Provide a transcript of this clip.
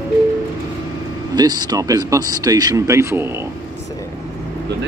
This stop is Bus Station Bay 4. The